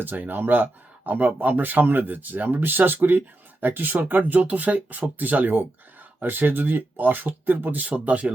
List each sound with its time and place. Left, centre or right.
0.0 s speech: right